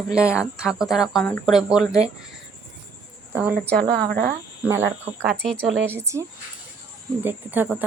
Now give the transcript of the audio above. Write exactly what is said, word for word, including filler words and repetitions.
থাকো তারা কমেন্ট করে বলবে। তাহলে চলো, আমরা মেলার খুব কাছেই চলে এসেছি, দেখতে থাকো।